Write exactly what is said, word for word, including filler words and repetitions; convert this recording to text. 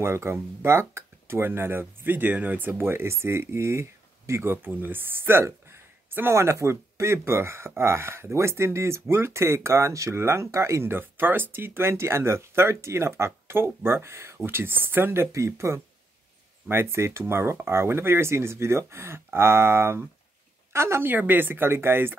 Welcome back to another video. You know, it's a boy S A E. Big up on yourself. So my wonderful people, ah, the West Indies will take on Sri Lanka in the first T twenty and the thirteenth of October, which is Sunday, people. Might say tomorrow or whenever you're seeing this video. Um, and I'm here basically, guys.